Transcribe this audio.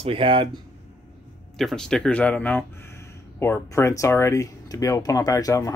Had different stickers, I don't know, or prints already to be able to put on packages. I don't know.